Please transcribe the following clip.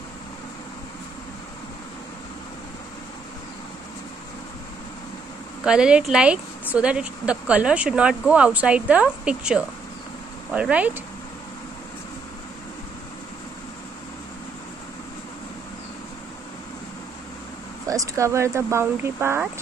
Color it like so that the color should not go outside the picture. Alright. First cover the boundary part.